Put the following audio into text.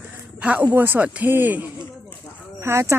พระอุโบสถที่ พระอาจารย์